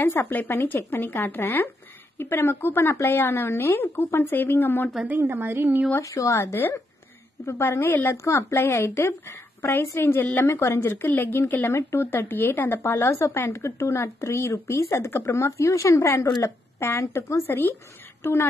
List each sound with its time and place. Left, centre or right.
0.0 s speech: left
5.0 s speech: right
5.9 s speech: left
6.4 s speech: left
8.2 s speech: left
10.4 s speech: left
11.1 s speech: left
11.7 s speech: left
17.1 s a woman's voice: left